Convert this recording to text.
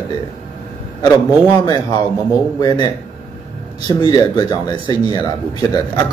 တယ်။အဲ့တော့မုန်းရမယ့်ဟာကိုမမုန်းဘဲနဲ့ချစ်မိတဲ့အတွက်ကြောင့်လည်းစိတ်ညစ်ရတာကိုဖြစ်တတ်တယ်။